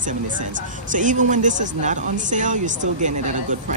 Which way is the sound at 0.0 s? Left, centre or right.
Right.